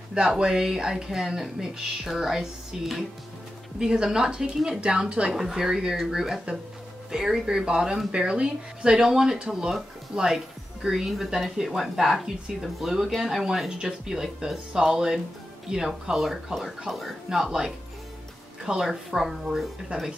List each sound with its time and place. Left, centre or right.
0.4 s speech: centre
5.3 s speech: centre
18.8 s speech: centre
19.9 s speech: right